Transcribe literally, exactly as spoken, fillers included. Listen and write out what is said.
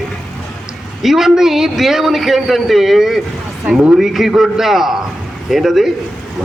ఇవన్నీ దేవునికి ఏంటంటే మురికి గుడ్డ. ఏంటది?